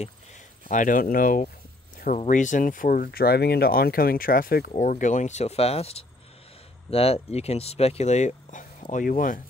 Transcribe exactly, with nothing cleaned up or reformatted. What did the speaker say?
I don't know her reason for driving into oncoming traffic or going so fast. That you can speculate all you want.